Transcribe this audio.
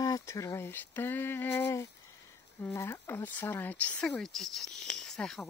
Түр баяртай. Улс орон ажилсаг байж сайхан.